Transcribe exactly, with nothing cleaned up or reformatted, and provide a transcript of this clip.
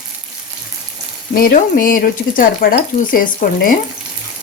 మీరు మీ రుచికి సరిపడా చూసి వేసుకోండి.